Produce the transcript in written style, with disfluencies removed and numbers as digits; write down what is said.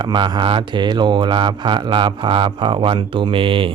Mahāthero lābhalābhā bhavantu me.